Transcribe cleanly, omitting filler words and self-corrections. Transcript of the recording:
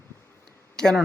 কেননা।